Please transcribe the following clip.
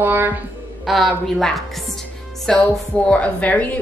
More relaxed. So for a very